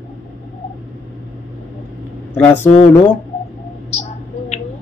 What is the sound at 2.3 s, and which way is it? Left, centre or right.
Speech, centre.